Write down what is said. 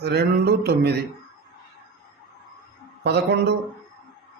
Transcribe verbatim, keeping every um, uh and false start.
రెండు తొమ్మిది పదకొండు.